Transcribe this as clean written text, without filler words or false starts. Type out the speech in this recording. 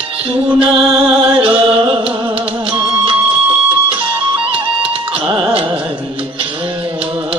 ସୁନାର।